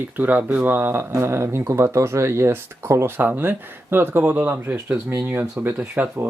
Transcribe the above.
Która była w inkubatorze, jest kolosalny. Dodatkowo dodam, że jeszcze zmieniłem sobie te światło.